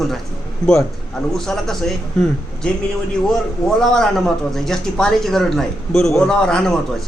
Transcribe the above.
राहते. आणि ऊसाला कसं आहे, जमिनीमध्ये ओलावा राहणं महत्वाचं आहे, जास्ती पाण्याची गरज नाही. ओलावा राहणं महत्वाचं.